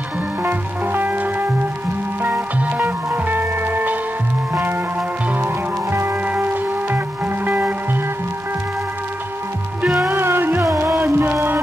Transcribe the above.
Dengan.